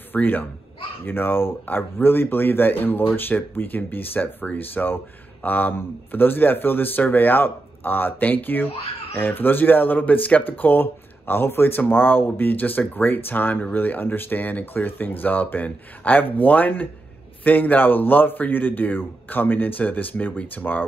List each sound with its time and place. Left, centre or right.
0.1 s speech: left